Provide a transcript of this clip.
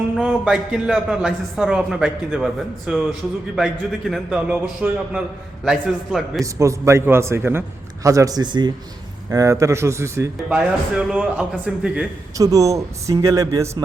অন্য বাইক কিনলে আপনার লাইসেন্স ছাড়াও আপনার বাইক কিনতে পারবেন। So Suzuki bike যদি কিনেন তাহলে অবশ্যই আপনার লাইসেন্স লাগবে। স্পোর্টস বাইকও আছে এখানে, 1000 সিসি, 1300 সিসি। ভাই আসছে হলো আলকাসিম থেকে। শুধু সিঙ্গেল এবিএস।